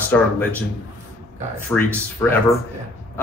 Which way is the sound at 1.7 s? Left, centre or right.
Centre.